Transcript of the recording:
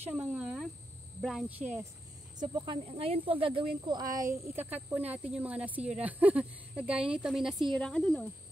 Siya mga branches. So po kami, ngayon po gagawin ko ay ika-cut po natin yung mga nasira. Kagaya nito, may nasirang, ano no?